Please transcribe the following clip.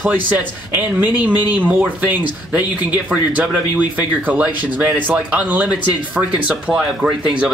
Playsets, and many, many more things that you can get for your WWE figure collections, man. It's like unlimited freaking supply of great things over